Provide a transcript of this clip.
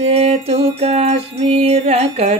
Setu Kashmir.